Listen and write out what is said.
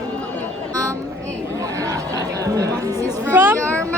This is from your